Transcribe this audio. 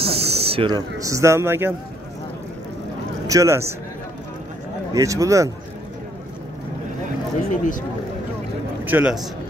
Seroq. Sizdanmi akam? Uchalasi. Nechi puldan? 55 ming. Uchalasi.